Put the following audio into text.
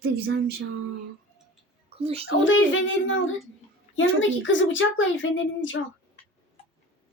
De güzelmiş ha. Kılıç O da el fenerini aldı. Yanındaki kızı bıçakla el fenerini çal.